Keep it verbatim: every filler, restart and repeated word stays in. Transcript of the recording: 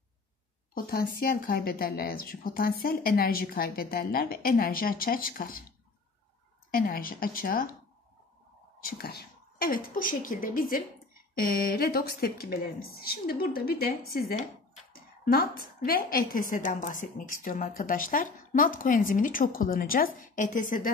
Potansiyel kaybederler yazmış. Potansiyel enerji kaybederler ve enerji açığa çıkar. Enerji açığa çıkar. Evet, bu şekilde bizim e, redoks tepkimelerimiz. Şimdi burada bir de size N A D ve E T S'den bahsetmek istiyorum arkadaşlar. N A D koenzimini çok kullanacağız. E T S'den